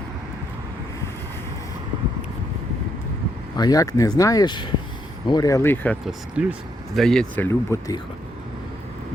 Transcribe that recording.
А як не знаєш горя лиха, то скрізь здається любо тихо.